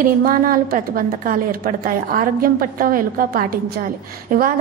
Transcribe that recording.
నిర్మాణాలు ప్రతిబంధకాలు ఏర్పడతాయి. ఆరోగ్యం పట్ల వెలుక పాటించాలి. వివాద.